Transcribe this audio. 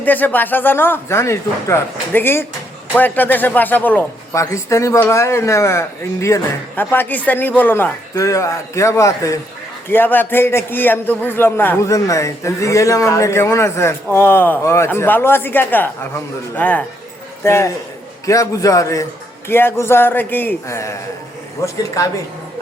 দেশে ভাষা জানো? জানি টুকটাক। দেখি কয়েকটা দেশে ভাষা বলো। পাকিস্তানি বলা হয় না ইন্ডিয়ান है? হ্যাঁ, পাকিস্তানি বলো না। তো क्या बात है? কিয়া বাত है, এটা কি আমি তো বুঝলাম না। বুঝেন নাই? তাহলে গেলাম, আপনি কেমন আছেন? ও, ও, আচ্ছা। আমি ভালো আছি কাকা। আলহামদুলিল্লাহ। হ্যাঁ, তা क्या গুজারে? কিয়া গুজারে কি? হ্যাঁ। মুশকিল কাবিল।